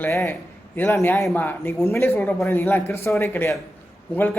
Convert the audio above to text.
இதெல்லாம் நியாயமா? நீங்கள் உண்மையிலே சொல்கிற போகிறேன், நீங்களாம் கிறிஸ்தவரே கிடையாது. உங்களுக்கு.